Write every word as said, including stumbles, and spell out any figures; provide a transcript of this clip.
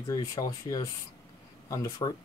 Degrees Celsius on the